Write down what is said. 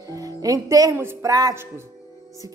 Em termos práticos, se